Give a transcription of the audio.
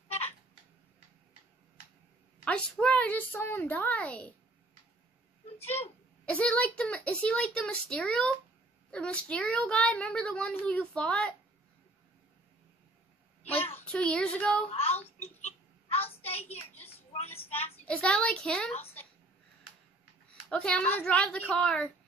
I swear I just saw him die. Me too. Is he like the Mysterio? The Mysterio guy? Remember the one who you fought? Yeah. Like 2 years ago? I'll stay here. Just run as fast as Is that like him? Okay, I'm gonna drive the car.